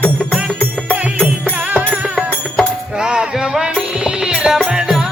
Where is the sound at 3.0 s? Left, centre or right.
Centre.